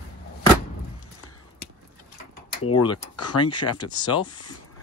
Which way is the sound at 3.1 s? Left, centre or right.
Left.